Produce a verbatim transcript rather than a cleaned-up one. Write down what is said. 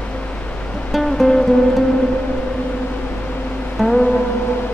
(no speech)